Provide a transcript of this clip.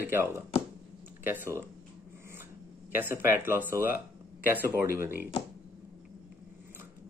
क्या होगा, कैसे होगा, कैसे फैट लॉस होगा, कैसे बॉडी बनेगी?